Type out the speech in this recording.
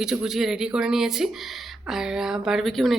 কিছু গুছিয়ে রেডি করে নিয়েছি। আর বারবিকিউ।